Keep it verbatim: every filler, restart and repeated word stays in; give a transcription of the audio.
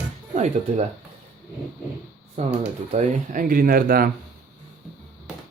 No i to tyle. Co mamy tutaj? Angry Nerda.